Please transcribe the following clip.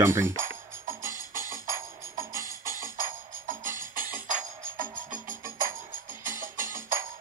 Jumping.